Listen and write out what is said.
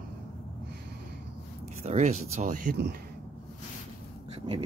If there is, it's all hidden. Except maybe